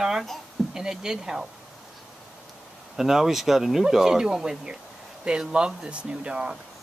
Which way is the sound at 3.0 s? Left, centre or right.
Centre.